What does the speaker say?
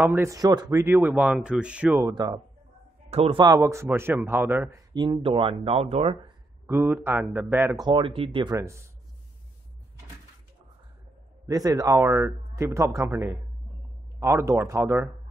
From this short video, we want to show the cold fireworks machine powder, indoor and outdoor, good and bad quality difference. This is our TipTop company outdoor powder.